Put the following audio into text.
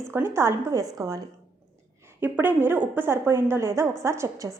తీసుకొని తాలింపు వేసుకోవాలి. ఇప్పుడే మీరు ఉప్పు సరిపోయిందో లేదో ఒకసారి చెక్ చేసుకోవాలి.